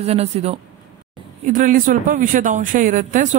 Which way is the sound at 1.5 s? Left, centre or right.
Right.